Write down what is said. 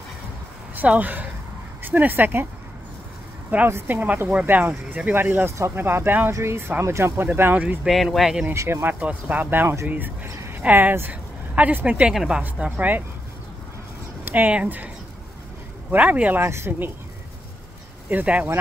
So it's been a second, but I was just thinking about the word boundaries. Everybody loves talking about boundaries, so I'm going to jump on the boundaries bandwagon and share my thoughts about boundaries as I just been thinking about stuff, right? And what I realized for me is that when